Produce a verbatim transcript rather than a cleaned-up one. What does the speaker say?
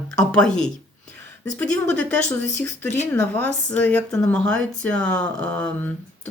Апогей. Несподівано буде те, що з усіх сторін на вас е, як-то намагаються ем,